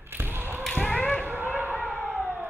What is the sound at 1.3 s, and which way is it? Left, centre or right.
Fireworks, right.